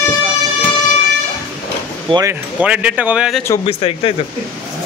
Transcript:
পরের ডেটটা কবে আছে? 24 তারিখ, তাই তো?